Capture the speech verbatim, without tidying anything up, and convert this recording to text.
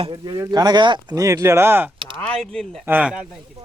கணக்க நீ இட்லியாடா? நான் இட்லி இல்லை. ஆ. இட்லி.